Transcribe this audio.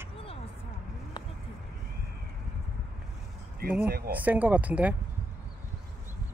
너무 센 것 같은데.